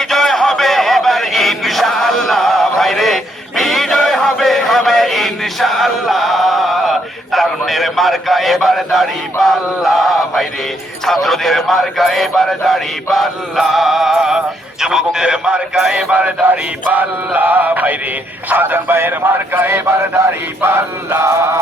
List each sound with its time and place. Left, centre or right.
0.0 s music: centre
11.0 s speech: centre
16.0 s male singing: centre
18.4 s speech: right
21.2 s chant: right